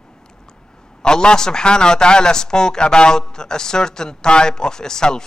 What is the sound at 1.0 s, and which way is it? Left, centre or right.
A man's voice, centre.